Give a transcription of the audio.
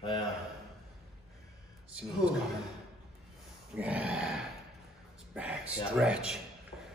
Yeah. See what's coming. Yeah. It's back. Stretch.